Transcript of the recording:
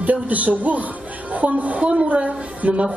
Дыщогугъ хуэм-хуэмурэ мы махуэ.